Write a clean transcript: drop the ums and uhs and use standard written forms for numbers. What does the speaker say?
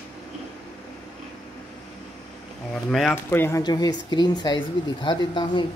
और मैं आपको यहाँ जो है स्क्रीन साइज़ भी दिखा देता हूँ।